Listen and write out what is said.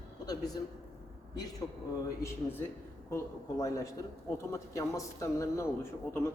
Bu da bizim birçok işimizi kolaylaştırır. Otomatik yanma sistemlerinden oluşur. Otomatik.